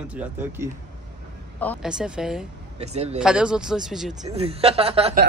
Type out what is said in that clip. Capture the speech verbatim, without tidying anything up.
Já tô aqui. Ó, essa é velha, hein? Essa é velha. Cadê os outros dois pedidos?